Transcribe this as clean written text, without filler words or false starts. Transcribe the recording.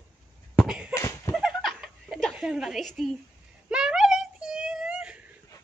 Ik dacht even, waar is die? Maar hij ligt hier.